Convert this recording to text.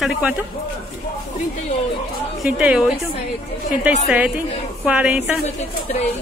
Tá de quanto? 38, 38, 37, 40, 53.